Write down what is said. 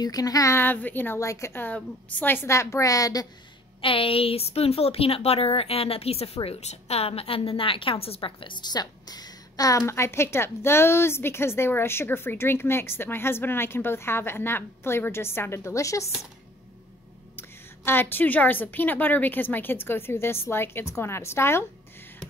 You can have, you know, like a slice of that bread, a spoonful of peanut butter, and a piece of fruit. And then that counts as breakfast. So I picked up those because they were a sugar-free drink mix that my husband and I can both have, and that flavor just sounded delicious. 2 jars of peanut butter because my kids go through this like it's going out of style.